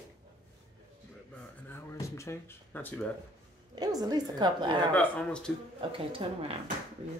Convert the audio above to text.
About an hour and some change. Not too bad. It was at least a couple of hours. About almost two. Okay, turn around.